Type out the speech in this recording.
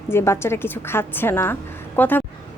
যে বাচ্চাটা কিছু খাচ্ছে না, কথা।